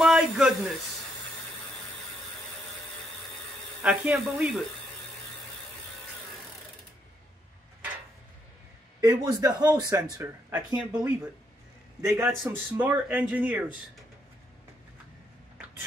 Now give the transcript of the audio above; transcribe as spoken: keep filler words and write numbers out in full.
My goodness. I can't believe it. It was the Hall sensor. I can't believe it. They got some smart engineers.